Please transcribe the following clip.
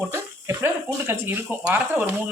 போட்டு எப்படியோ ஒரு பூண்டு கஞ்சி இருக்கும். வாரத்தில் ஒரு 3.